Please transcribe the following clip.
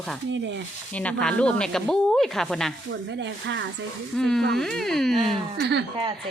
ค่ะ นี่แหละ นี่นะคะ รูปเนี่ยกระบุ้ยค่ะพุ่นนะ ฝนไปแดงผ้าใส่ อื ใส่กล่อง ม ค่ะ